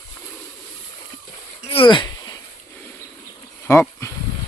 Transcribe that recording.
Hop.